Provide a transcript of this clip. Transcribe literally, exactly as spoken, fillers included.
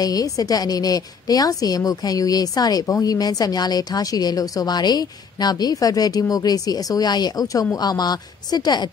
ရေး စစ်တပ်အနေနဲ့ တရားစီရင်မှုခံယူရေးစတဲ့ ဘုံရည်မှန်းချက်များလည်း ထားရှိတယ်လို့ဆိုပါတယ်။ နောက်ပြီး Federal Democracy အစိုးရရဲ့အုပ်ချုပ်မှုအောက်မှာ စစ်တပ်